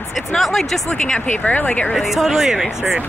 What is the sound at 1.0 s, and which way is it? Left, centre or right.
Speech, centre.